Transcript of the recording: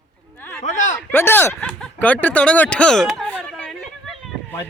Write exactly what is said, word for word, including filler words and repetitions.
కొట్టు కొట్టు, తొడగొట్టు.